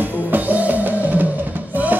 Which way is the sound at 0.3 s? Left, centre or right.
Right.